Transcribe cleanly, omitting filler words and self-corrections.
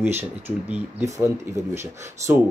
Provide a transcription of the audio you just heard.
It will be different evaluation. So.